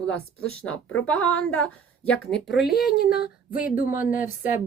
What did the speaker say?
Була сплошна пропаганда, як не про Леніна видумане все.